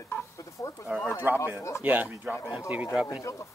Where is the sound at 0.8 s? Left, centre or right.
Centre.